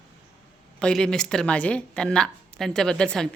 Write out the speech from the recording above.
पहिले मिस्टर माझे, त्यांच्याबद्दल सांगते.